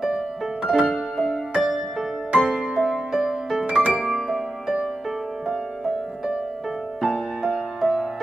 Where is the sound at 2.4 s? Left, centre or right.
Centre.